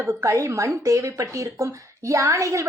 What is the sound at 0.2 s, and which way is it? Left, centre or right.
A woman's voice, right.